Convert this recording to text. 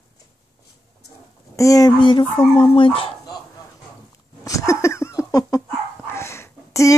They're beautiful, Mama. Did you